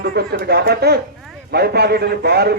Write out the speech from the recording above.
ముందుకొచ్చింది కాబట్టి మైపాల్ రెడ్డిని భారీ.